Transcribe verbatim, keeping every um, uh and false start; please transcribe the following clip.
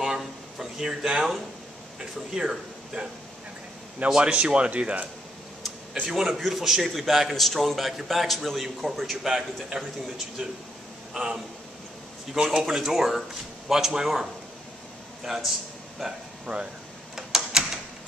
Arm from here down and from here down. Okay. Now, why does she want to do that? If you want a beautiful shapely back and a strong back, your back's really, you incorporate your back into everything that you do. Um, you go and open a door, watch my arm. That's back. Right.